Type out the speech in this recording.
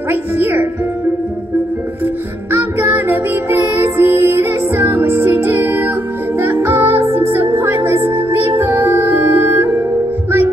Right here. I'm gonna be busy, there's so much to do that all seems so pointless before. My